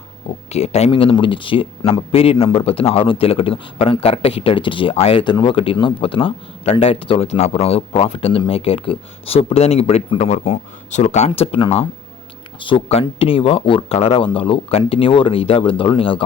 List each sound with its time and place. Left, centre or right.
0.5 s speech: left